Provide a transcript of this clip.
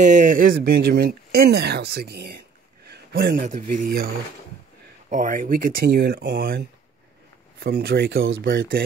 Yeah, it's Benjamin in the house again with another video. All right, we continuing on from Drayco's birthday.